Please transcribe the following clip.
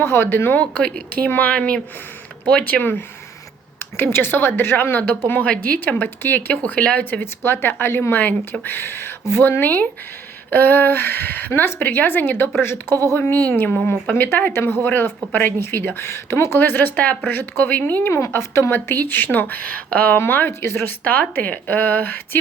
Одинокій мамі, потім тимчасова державна допомога дітям, батьки яких ухиляються від сплати аліментів. Вони в нас прив'язані до прожиткового мінімуму. Пам'ятаєте, ми говорили в попередніх відео. Тому, коли зростає прожитковий мінімум, автоматично мають і зростати ці.